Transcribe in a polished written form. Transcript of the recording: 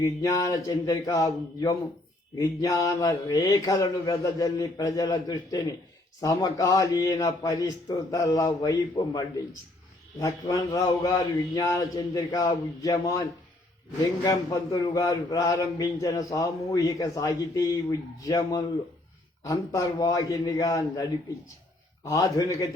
విజ్ఞాన చంద్రికా ఉద్యమం విజ్ఞాన రేఖలను వెదజల్లి ప్రజల దృష్టిని సమకాలీన పరిస్థితుల వైపు మళ్లించి. లక్ష్మణరావు గారు విజ్ఞాన చంద్రికా ఉద్యమాన్ని లింగం పంతులు గారు ప్రారంభించిన సామూహిక సాహితీ ఉద్యమంలో అంతర్వాహినిగా నడిపించి ఆధునిక.